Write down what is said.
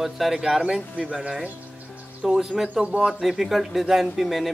बहुत सारे गारमेंट भी बनाए, तो उसमें तो बहुत डिफ़िकल्ट डिज़ाइन भी मैंने।